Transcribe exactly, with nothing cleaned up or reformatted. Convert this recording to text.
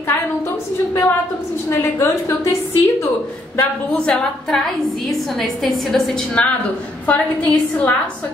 Eu não tô me sentindo pelada, tô me sentindo elegante, porque o tecido da blusa, ela traz isso, né? Esse tecido acetinado, fora que tem esse laço aqui.